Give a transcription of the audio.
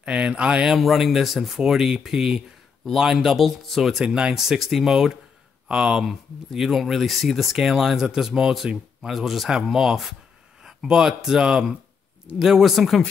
And I am running this in 480p line double, so it's a 960 mode. You don't really see the scan lines at this mode, so you might as well just have them off. But there was some confusion.